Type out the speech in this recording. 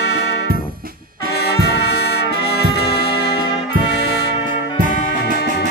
(no speech)